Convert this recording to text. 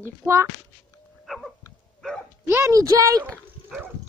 Di qua. Vieni, Jake!